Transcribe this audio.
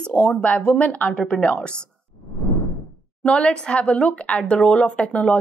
Owned by women entrepreneurs. Now let's have a look at the role of technology.